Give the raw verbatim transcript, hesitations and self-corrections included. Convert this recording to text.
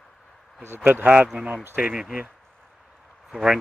It's a bit hard when I'm standing here for rain.